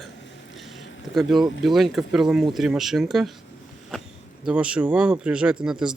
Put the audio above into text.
Така біленька в перламутрі машинка. До вашої уваги, приїжджайте на тест.